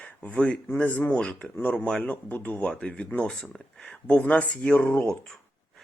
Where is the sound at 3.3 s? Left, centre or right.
Centre; by 5.2 s left.